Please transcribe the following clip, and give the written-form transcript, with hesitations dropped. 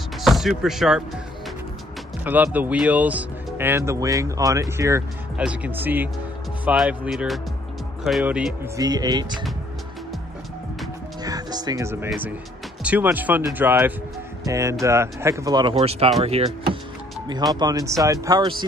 Super sharp. I love the wheels and the wing on it here. As you can see, 5-liter Coyote V8. Yeah, this thing is amazing. Too much fun to drive, and a heck of a lot of horsepower here. Let me hop on inside. Power seat.